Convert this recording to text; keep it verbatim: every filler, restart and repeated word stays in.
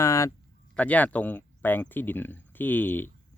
ตัดหญ้าตรงแปลงที่ดินที่